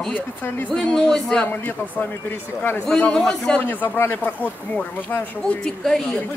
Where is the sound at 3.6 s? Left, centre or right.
Left.